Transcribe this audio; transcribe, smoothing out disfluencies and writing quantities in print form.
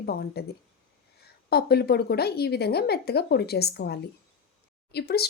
బాగుంటుంది. పప్పుల పొడి కూడా ఈ విధంగా మెత్తగా పొడి చేసుకోవాలి. ఇప్పుడు.